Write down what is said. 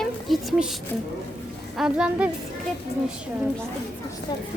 Gitmiştim. Ablam da bisiklet binmişti, gitmişti.